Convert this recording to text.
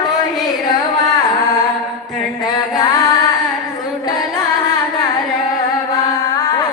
हिरवा, थंडगार सुटला गारवा.